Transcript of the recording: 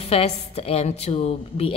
Manifest and to be